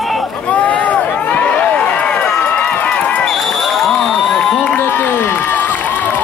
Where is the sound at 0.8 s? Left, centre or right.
Left.